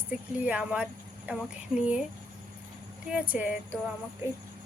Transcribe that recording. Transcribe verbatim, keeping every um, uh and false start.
Basically আমার আমাকে নিয়ে, ঠিক আছে? তো আমাকে।